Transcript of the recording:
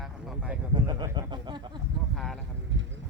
ต่อไปครับ ขอบคุณหลายๆครับผม พ่อค้าแล้วครับ